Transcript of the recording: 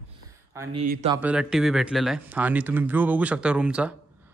आणि इथं आपल्याला TV भेटलेला आहे आणि तुम्ही व्ह्यू बघू शकता रूमचा.